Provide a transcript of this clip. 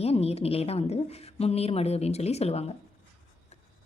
நீர்நிலை தான் வந்து முன்னீர் மடு அப்படின்னு சொல்லி சொல்லுவாங்க.